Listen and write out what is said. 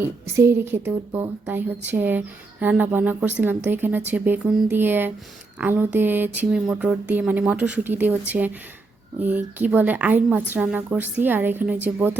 সেহরি খেতে উঠবো, তাই হচ্ছে রান্না বান্না করছিলাম। তো এখানে হচ্ছে বেগুন দিয়ে, আলু দিয়ে, ছিমি মটর দিয়ে, মানে মটরশুঁটি দিয়ে হচ্ছে কি বলে আইড় মাছ রান্না করছি। আর এখানে হচ্ছে বোতল।